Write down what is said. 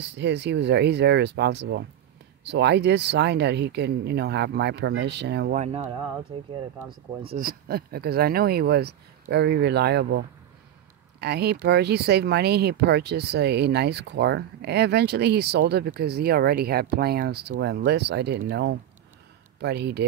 He's very responsible. So I did sign that he can, you know, have my permission and whatnot. I'll take care of the consequences because I knew he was very reliable. And he saved money. He purchased a nice car. And eventually he sold it because he already had plans to enlist. I didn't know, but he did.